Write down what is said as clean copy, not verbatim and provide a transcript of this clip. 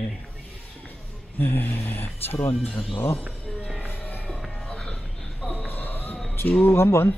네, 철원 가는 거 쭉 한번.